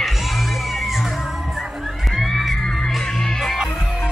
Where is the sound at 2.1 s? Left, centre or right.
Centre.